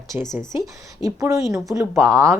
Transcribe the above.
చేసేసి ఇప్పుడు ఈ నువ్వులు బాగా.